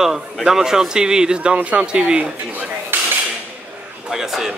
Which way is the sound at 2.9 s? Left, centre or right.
Right.